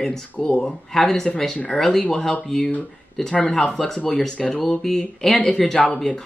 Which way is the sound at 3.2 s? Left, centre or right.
Centre.